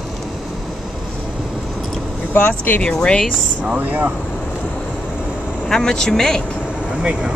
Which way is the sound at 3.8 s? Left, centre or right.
Right.